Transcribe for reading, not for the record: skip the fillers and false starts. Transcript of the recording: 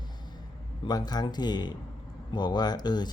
บางครั้งที่บอกว่า